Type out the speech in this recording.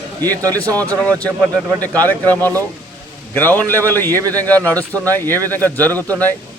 ఈ తొలి సంవత్సరంలో చేపట్టినటువంటి కార్యక్రమాలు గ్రౌండ్ లెవెల్ ఏ విధంగా నడుస్తున్నాయి, ఏ విధంగా జరుగుతున్నాయి.